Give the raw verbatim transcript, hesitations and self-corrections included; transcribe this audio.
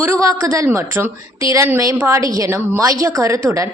உருவாக்குதல் மற்றும் திறன் மேம்பாடு எனும் மைய கருத்துடன்.